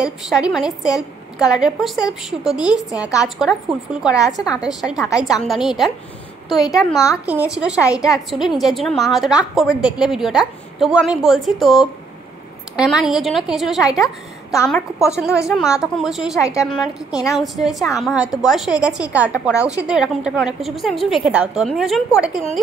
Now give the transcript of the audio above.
Self sari, মানে self কালারের উপর সেলফ সুতো দিয়ে কাজ করা, ফুল ফুল করা আছে, তাঁতের শাড়ি, ঢাকাই জামদানি এটা। তো এটা মা কিনেছিল শাড়িটা অ্যাকচুয়ালি নিজের জন্য। মা হয়তো রাগ করবে দেখলে ভিডিওটা, তবু আমি বলছি। তো মা নিজের জন্য কিনেছিল শাড়িটা, তো আমার খুব পছন্দ হয়েছিল। মা তখন বলছিল এই শাড়িটা আমার কি কেনা উচিত হয়েছে, আমার হয়তো বয়স হয়ে গেছে, এই কালারটা পরা উচিত, তো এরকম টাইপের অনেক কিছু বলছে। আমি বলছি রেখে দাও। তো আমি ভেবেছিলাম পরে কিনে।